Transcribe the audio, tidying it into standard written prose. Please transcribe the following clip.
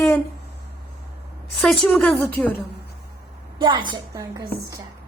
Saçımı kazıtıyorum. Gerçekten kazıtacak.